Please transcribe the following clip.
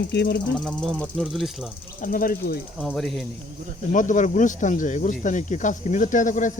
কি মুরব্বী? আমার নাম মোহাম্মদ নজরুল ইসলাম। আপনার বাড়ি কই? আমার বাড়ি হেনি। মধ্যপাড়া গুরুস্থান, যে গুরুস্থানে কি কাজ কি নিজের টাকা করেছে?